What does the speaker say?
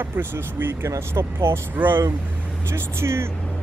Cyprus this week and I stopped past Rome just to